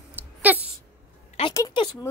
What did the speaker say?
I think this